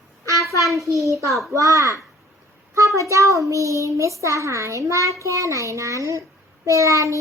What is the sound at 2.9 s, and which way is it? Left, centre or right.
A child's voice, right.